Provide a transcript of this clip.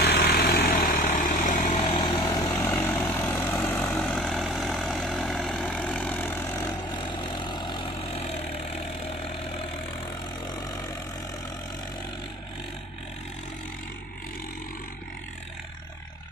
(no speech)